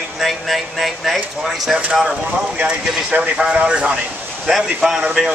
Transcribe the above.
8, 8, 8, 8, 8, $27 one on, guys, give me $75 on it. 75 it'll be.